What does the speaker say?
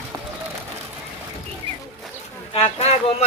આખા ગામમાં.